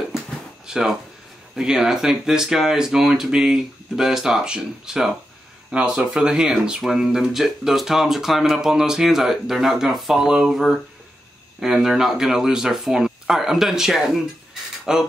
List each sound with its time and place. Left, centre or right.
0.7 s speech: centre